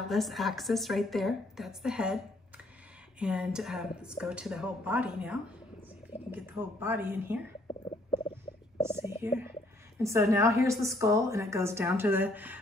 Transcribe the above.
Atlas axis right there, that's the head. And let's go to the whole body now. See if you can get the whole body in here. See here. And so now here's the skull, and it goes down to the